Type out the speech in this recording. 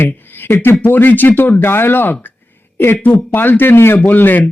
একটি পরিচিত ডায়ালগ একটু পাল্টে নিয়ে বললেন।